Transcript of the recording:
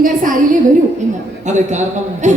സാരിയിലേ വരൂ എന്ന്. അതെ, കാരണം.